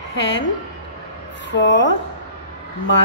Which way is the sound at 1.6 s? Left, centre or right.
Left.